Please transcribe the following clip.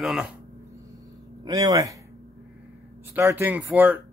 Don't know. Anyway, starting for